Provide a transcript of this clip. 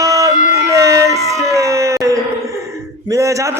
মিলে এসছে, মিলে গেছে। হাত।